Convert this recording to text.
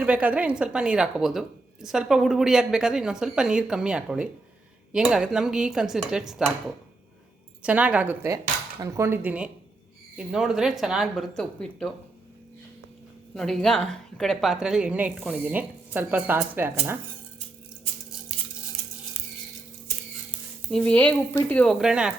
ಬೇಕಾದರೆ ಇನ್ನು ಸ್ವಲ್ಪ ನೀರು ಹಾಕೋಬೋದು. ಸ್ವಲ್ಪ ಹುಡಿ ಹುಡಿ ಹಾಕಬೇಕಾದ್ರೆ ಇನ್ನೊಂದು ಸ್ವಲ್ಪ ನೀರು ಕಮ್ಮಿ ಹಾಕ್ಕೊಳ್ಳಿ. ಹೆಂಗಾಗುತ್ತೆ ನಮ್ಗೆ ಈ ಕನ್ಸಿಸ್ಟೆನ್ಸಿ ಸಾಕು, ಚೆನ್ನಾಗಾಗುತ್ತೆ ಅಂದ್ಕೊಂಡಿದ್ದೀನಿ. ಇದು ನೋಡಿದ್ರೆ ಚೆನ್ನಾಗಿ ಬರುತ್ತೆ ಉಪ್ಪಿಟ್ಟು. ನೋಡಿ, ಈಗ ಈ ಕಡೆ ಪಾತ್ರೆಯಲ್ಲಿ ಎಣ್ಣೆ ಇಟ್ಕೊಂಡಿದ್ದೀನಿ. ಸ್ವಲ್ಪ ಸಾಸಿವೆ ಹಾಕೋಣ. ನೀವು ಹೇಗೆ ಉಪ್ಪಿಟ್ಟಿಗೆ ಒಗ್ಗರಣೆ.